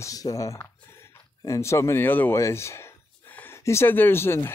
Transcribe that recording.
In so many other ways. He said there's an